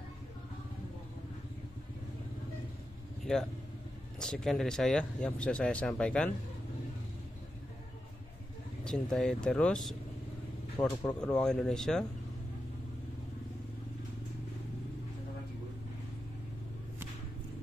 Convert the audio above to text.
Ya, sekian dari saya yang bisa saya sampaikan. Cintai terus produk-produk ruang Indonesia.